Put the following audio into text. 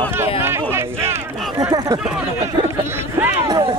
Yeah.